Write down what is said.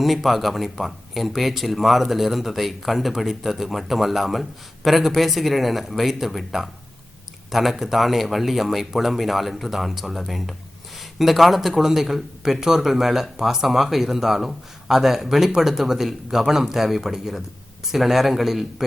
உன்னிப்பாக கவனிப்பான். என் பேச்சில் மாறுதல் இருந்ததை கண்டுபிடித்தது மட்டுமல்லாமல் பிறகு பேசுகிறேன் என வைத்து விட்டான். தனக்கு தானே வள்ளியம்மை புலம்பினாள் என்று தான் சொல்ல வேண்டும். இந்த காலத்து குழந்தைகள் பெற்றோர்கள் மேல பாசமாக இருந்தாலும் அதை வெளிப்படுத்துவதில் கவனம் தேவைப்படுகிறது. சில நேரங்களில்.